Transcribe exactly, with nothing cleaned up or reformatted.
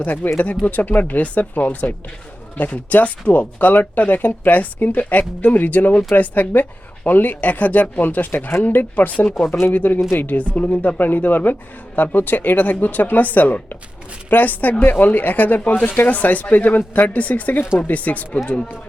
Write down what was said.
থাকবে। এটা থাকবে হচ্ছে আপনার ড্রেসের ফ্রন্ট সাইডটা। দেখেন, জাস্ট ওয়াও কালারটা দেখেন। প্রাইস কিন্তু একদম রিজনেবল প্রাইস থাকবে, অনলি এক হাজার পঞ্চাশ টাকা। হান্ড্রেড পার্সেন্ট কটনের ভিতরে কিন্তু এই ড্রেসগুলো কিন্তু আপনারা নিতে পারবেন। তারপর হচ্ছে এটা থাকবে হচ্ছে আপনার স্যালোয়ারটা। প্রাইস থাকবে অনলি এক হাজার পঞ্চাশ টাকা। সাইজ পেয়ে যাবেন থার্টি সিক্স থেকে ফোরটি সিক্স পর্যন্ত।